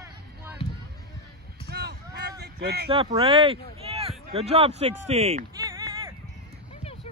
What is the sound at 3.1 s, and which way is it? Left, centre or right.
Speech, right.